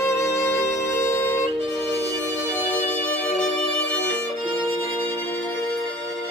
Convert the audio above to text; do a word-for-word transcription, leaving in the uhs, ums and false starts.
(no speech)